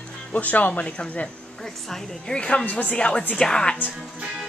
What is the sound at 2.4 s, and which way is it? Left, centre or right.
Speech, left.